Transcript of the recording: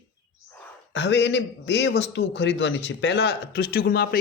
હવે એને બે વસ્તુ ખરીદવાની છે. પહેલાં દૃષ્ટિકોણમાં આપણે.